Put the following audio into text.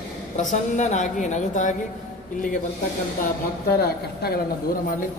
ಪ್ರಸನ್ನನಾಗಿ ನಗುತ್ತಾಗಿ ಇಲ್ಲಿಗೆ ಬರ್ತಕ್ಕಂಥ ಭಕ್ತರ ಕಷ್ಟಗಳನ್ನು ದೂರ ಮಾಡಲಿ.